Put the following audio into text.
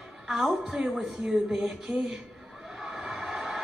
I'll play with you, Becky.